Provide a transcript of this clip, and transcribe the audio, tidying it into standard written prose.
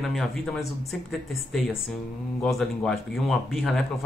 Na minha vida, mas eu sempre detestei, assim, eu não gosto da linguagem. Peguei uma birra na época.